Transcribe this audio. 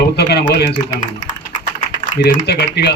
ప్రభుత్వం కన్నా మొదలు నేను సిద్ధంగా ఉన్నా. మీరు ఎంత గట్టిగా.